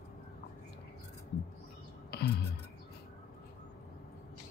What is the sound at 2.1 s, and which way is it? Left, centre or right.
Music, left.